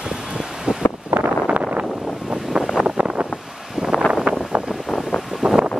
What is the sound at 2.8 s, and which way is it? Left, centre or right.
Vehicle, right.